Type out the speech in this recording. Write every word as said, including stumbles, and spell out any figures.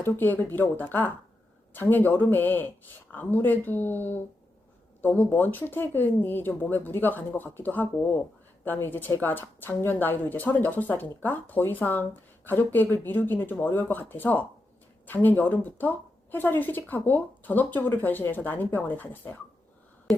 가족 계획을 미뤄오다가 작년 여름에 아무래도 너무 먼 출퇴근이 좀 몸에 무리가 가는 것 같기도 하고, 그다음에 이제 제가 자- 작년 나이로 이제 서른여섯 살이니까 더 이상 가족 계획을 미루기는 좀 어려울 것 같아서 작년 여름부터 회사를 휴직하고 전업주부로 변신해서 난임병원에 다녔어요.